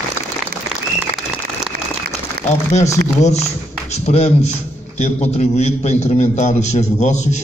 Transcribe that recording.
Ao comércio de Loures, esperamos ter contribuído para incrementar os seus negócios.